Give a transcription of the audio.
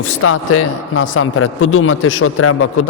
Встати насамперед, подумати, що треба, куди.